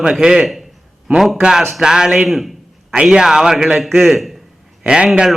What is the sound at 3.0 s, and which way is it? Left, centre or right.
A man's voice, centre.